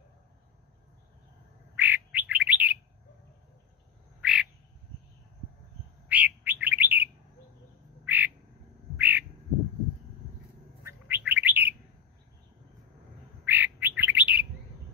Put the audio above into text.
(no speech)